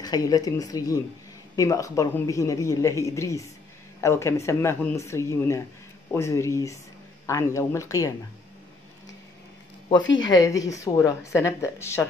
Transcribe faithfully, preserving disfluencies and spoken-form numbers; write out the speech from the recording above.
تخيلات المصريين لما أخبرهم به نبي الله إدريس، أو كما سماه المصريون أوزوريس، عن يوم القيامة. وفي هذه الصورة سنبدأ الشرح.